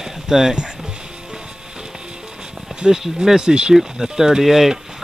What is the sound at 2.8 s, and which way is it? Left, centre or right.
Speech, centre.